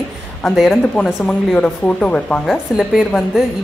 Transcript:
அந்த இறந்து போன சுமங்கலியோட ஃபோட்டோ வைப்பாங்க. சில பேர் வந்து.